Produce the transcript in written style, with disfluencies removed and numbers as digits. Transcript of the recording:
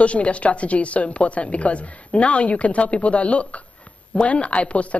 Social media strategy is so important because now you can tell people that, look, when I post